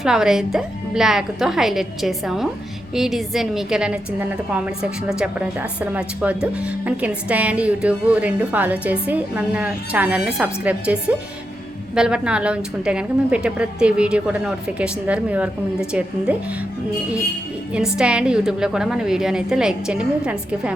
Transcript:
Flower అయితే బ్లాక్తో highlight చేసాము. ఈ డిజైన్ మీకు ఎలా నచ్చింది అన్నది కామెంట్ సెక్షన్లో చెప్పడం అయితే అస్సలు మర్చిపోవద్దు. మనకి ఇన్స్టా అండ్ యూట్యూబ్ రెండు ఫాలో చేసి మన ఛానల్ని సబ్స్క్రైబ్ చేసి బెల్ బటన్ ఆన్లో ఉంచుకుంటే కనుక మేము పెట్టే ప్రతి వీడియో కూడా నోటిఫికేషన్ ద్వారా మీ వరకు ముందు చేరుతుంది. ఈ ఇన్స్టా అండ్ యూట్యూబ్లో కూడా మన వీడియోని అయితే లైక్ చేయండి. మీ ఫ్రెండ్స్కి.